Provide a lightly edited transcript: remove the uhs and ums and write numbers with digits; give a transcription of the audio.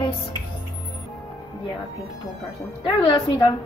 Yeah, I'm a pinky tone person. There we go, that's me done.